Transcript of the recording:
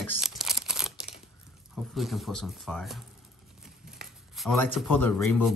Next. Hopefully we can pull some fire. I would like to pull the Rainbow